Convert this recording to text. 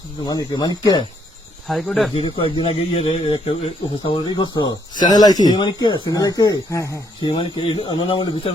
মানিককে হাইকোর্টের যেটা কয়েকদিন আগে ইয়ে একটা উপস্থাপন করছো চ্যানেল I কি? সেই মানিককে চ্যানেল আইতে। হ্যাঁ হ্যাঁ। সেই মানিককে আমার নাম হলো বিচার।